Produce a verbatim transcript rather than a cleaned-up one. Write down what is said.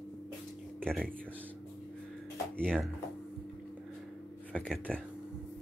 Kerék az ilyen fekete.